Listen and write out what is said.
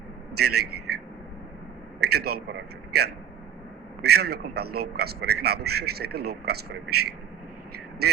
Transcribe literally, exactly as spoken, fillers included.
জেলে গিয়ে একটি দল করার জন্য। কেন? ভীষণ রকম তার লোভ কাজ করে, এখানে আদর্শের চাইতে লোভ কাজ করে বেশি। যে।